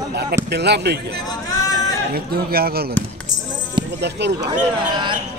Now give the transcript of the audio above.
तारपर पेला नहीं गया। एक दो क्या करोगे? 10 रुपये।